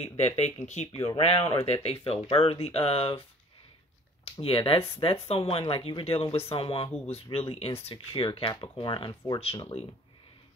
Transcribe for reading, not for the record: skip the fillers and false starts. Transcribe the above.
That they can keep you around or that they feel worthy of. Yeah, that's someone, like you were dealing with someone who was really insecure, Capricorn, unfortunately.